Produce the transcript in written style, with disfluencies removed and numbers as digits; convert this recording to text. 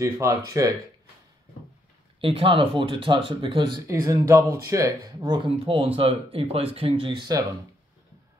G5 check. He can't afford to touch it because he's in double check, rook and pawn, so he plays king g7.